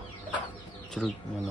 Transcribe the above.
ជ្រុច។